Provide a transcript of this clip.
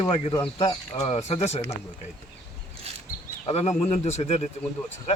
ಆಗಿರುವಂಥ ಸದಸ್ಯರನ್ನಾಗಬೇಕಾಯಿತು. ಅದನ್ನು ಮುಂದಿನ ದಿವಸ ಇದೇ ರೀತಿ ಮುಂದುವರ್ಸಿದ್ರೆ.